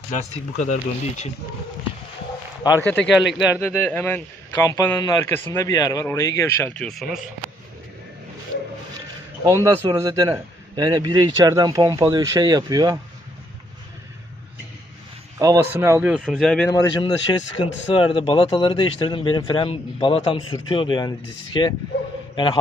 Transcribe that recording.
Lastik bu kadar döndüğü için. Arka tekerleklerde de hemen kampananın arkasında bir yer var. Orayı gevşeltiyorsunuz. Ondan sonra zaten yani biri içeriden pompalıyor, şey yapıyor. Havasını alıyorsunuz. Yani benim aracımda şey sıkıntısı vardı. Balataları değiştirdim. Benim fren balatam sürtüyordu yani diske. Yani.